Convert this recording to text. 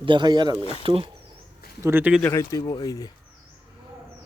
দেখাই আর আমি একটু দূরে থেকে দেখাইতে হইব। এই যে।